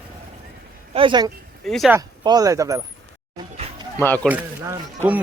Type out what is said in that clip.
ए शंक ईशा, पोहायला जायचं आपल्याला. महाकुंड कुंभ.